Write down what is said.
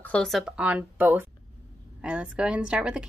Close up on both. All right, let's go ahead and start with the